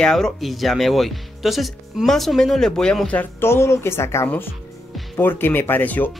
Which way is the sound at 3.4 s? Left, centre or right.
Left.